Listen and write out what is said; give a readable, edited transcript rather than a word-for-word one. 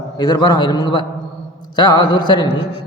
ಇದ್ರ ಬರೋ, ಇಲ್ಲಿ ಮುಂದೆ ಬಾ. ಸರ್, ದೂರ ಸರಿ ನೀ.